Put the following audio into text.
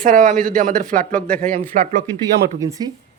এছাড়াও আমি যদি আমাদের ফ্ল্যাট লক দেখাই, আমি ফ্ল্যাট লক কিন্তু ইয়ামাটো কিনছি।